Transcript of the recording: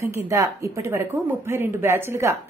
కింద ఇప్పటి వరకు 32 బ్యాచ్లుగా.